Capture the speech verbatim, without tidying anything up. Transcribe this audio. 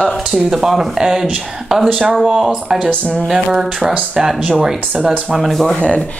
Up to the bottom edge of the shower walls. I just never trust that joint. So that's why I'm gonna go ahead.